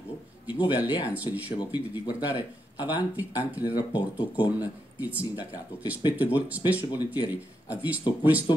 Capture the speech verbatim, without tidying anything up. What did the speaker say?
Di nuove alleanze, dicevo, quindi di guardare avanti anche nel rapporto con il sindacato, che spesso e volentieri ha visto questo.